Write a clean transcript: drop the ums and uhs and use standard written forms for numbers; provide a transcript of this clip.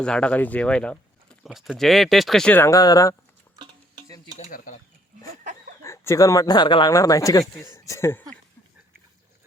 झाडाखाली जेवायला मस्त. जे टेस्ट कशी आहे सांगा जरा. सेम चिकन सारखा लागतं. चिकन मटण सारखं लागणार नाही चिकन.